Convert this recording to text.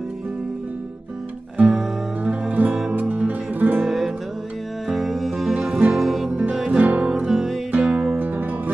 Em đi về nơi ấy, nơi đâu, nơi đâu.